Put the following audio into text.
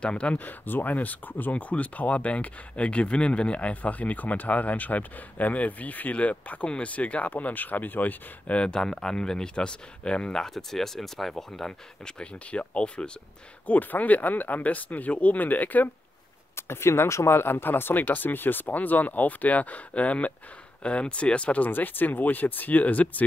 Damit an, so ein cooles Powerbank gewinnen, wenn ihr einfach in die Kommentare reinschreibt, wie viele Packungen es hier gab, und dann schreibe ich euch dann an, wenn ich das nach der CES in 2 Wochen dann entsprechend hier auflöse. Gut, fangen wir an, am besten hier oben in der Ecke. Vielen Dank schon mal an Panasonic, dass sie mich hier sponsern auf der CES 2016, wo ich jetzt hier 17.